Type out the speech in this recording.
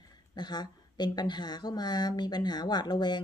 นะคะ เป็นปัญหาเข้ามามีปัญหาหวาดระแวง